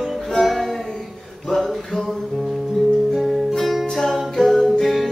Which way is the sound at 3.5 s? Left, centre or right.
Centre.